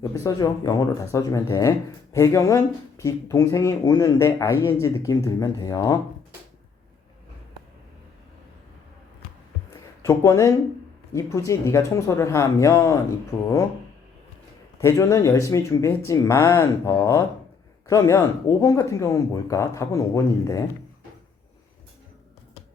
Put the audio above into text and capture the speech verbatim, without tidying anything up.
옆에 써줘. 영어로 다 써주면 돼. 배경은 비, 동생이 우는데 ing 느낌 들면 돼요. 조건은 if지. 네가 청소를 하면 if. 대조는 열심히 준비했지만 but. 그러면 오 번 같은 경우는 뭘까? 답은 오 번인데.